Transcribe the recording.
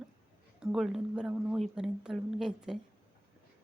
Golden brown होईपर्यंत तळून घ्यायचं आहे.